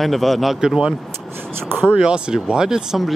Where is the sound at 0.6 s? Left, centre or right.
Right.